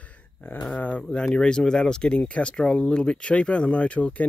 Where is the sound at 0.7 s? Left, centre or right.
Left.